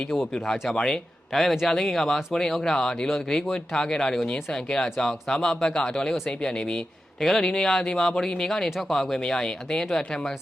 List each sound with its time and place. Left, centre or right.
0.3 s speech: centre
7.2 s speech: centre